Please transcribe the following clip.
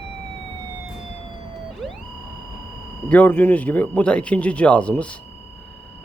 Gördüğünüz gibi bu da ikinci cihazımız.